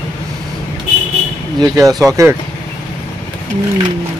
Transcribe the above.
ये क्या है, सॉकेट?